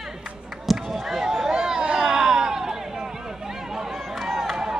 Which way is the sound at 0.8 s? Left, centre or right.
Centre.